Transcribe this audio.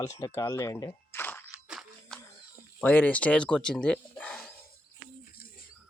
కావాల్సింటే call చేయండి. పైరు స్టేజ్కి వచ్చింది.